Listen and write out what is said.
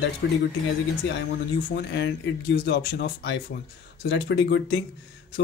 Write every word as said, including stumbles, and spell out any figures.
That's pretty good thing. As you can see, I'm on a new phone and it gives the option of iPhone, so that's pretty good thing. So.